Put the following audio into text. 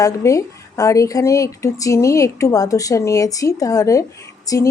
লাগবে। আর এখানে একটু চিনি, একটু বাতাসা নিয়েছি, তাহলে চিনি।